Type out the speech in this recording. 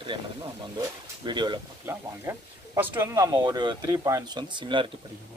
என்னதுன்னு நம்ம வந்து வீடியோவில் பார்க்கலாம் வாங்க. ஃபஸ்ட்டு வந்து நம்ம ஒரு 3 பாயிண்ட்ஸ் வந்து சிமிலாரிட்டி படிக்கணும்.